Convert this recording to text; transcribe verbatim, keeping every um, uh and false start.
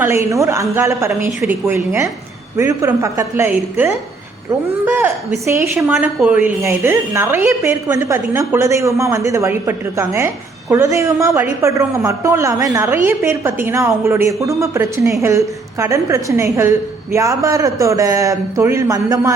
மலையனூர் அங்காள பரமேஸ்வரி கோயிலுங்க. விழுப்புரம் பக்கத்தில் இருக்குது. ரொம்ப விசேஷமான கோயிலுங்க இது. நிறைய பேருக்கு வந்து பார்த்திங்கன்னா குலதெய்வமாக வந்து இதை வழிபட்டிருக்காங்க. குலதெய்வமாக வழிபடுறவங்க மட்டும் இல்லாமல் நிறைய பேர் பார்த்திங்கன்னா அவங்களுடைய குடும்ப பிரச்சனைகள், கடன் பிரச்சனைகள், வியாபாரத்தோட தொழில் மந்தமாக.